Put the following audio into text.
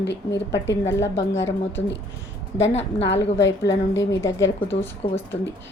మీరు పట్టిందల్లా బంగారం అవుతుంది. ధనం నాలుగు వైపుల నుండి మీ దగ్గరకు దూసుకు వస్తుంది.